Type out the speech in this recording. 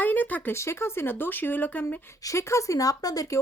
আইনে থাকলে শেখ হাসিনা দোষী হইল কেমনে? শেখ হাসিনা আপনাদেরকে।